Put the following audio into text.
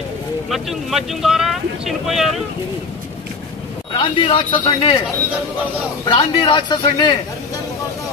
మద్యం ద్వారా చనిపోయారు. బ్రాందీ రాక్షసుణ్ణి, బ్రాందీ రాక్షసుణ్ణి.